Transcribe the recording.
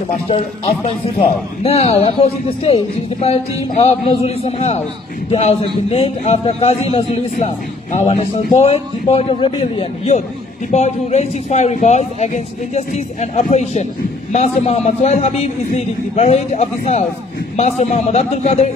Master Afnan Sifal. Now, approaching the stage is the fire team of Nazrul Islam House. The house has been named after Qazi Nazrul Islam, our national poet, the poet of rebellion, youth, the poet who raised his fiery voice against injustice and oppression. Master Muhammad Suhail Habib is leading the parade of this house. Master Muhammad Abdul Qadir.